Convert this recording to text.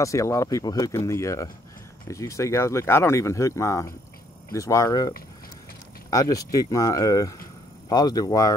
I see a lot of people hooking the, as you see guys, look, I don't even hook this wire up. I just stick my positive wire.